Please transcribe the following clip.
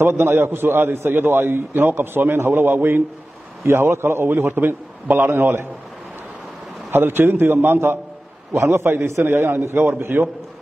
Munaasabadan ayaa ku soo aadaysa iyadoo ay inoo qabsoomeen howlo waaweyn iyo howlo kale oo weli hortabin ballaadhan inoo leh. Hadal jeedintayda maanta waxaan uga faa'iidaysanayaa inaan idinkaga warbixiyo.